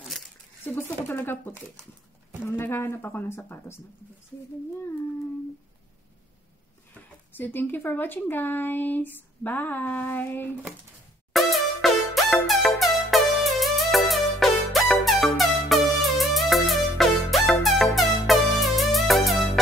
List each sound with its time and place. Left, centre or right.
0.7 s speech: left
7.3 s speech: left
11.3 s music: centre